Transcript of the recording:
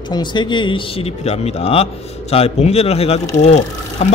총 3개의 실이 필요합니다. 자, 봉제를 해가지고 한